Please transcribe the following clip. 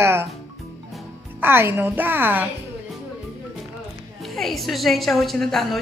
Aí não dá. É isso, gente, a rotina da noite.